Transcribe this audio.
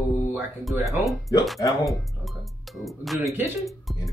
I can do it at home? Yep, at home. Okay, cool. Do it in the kitchen? In the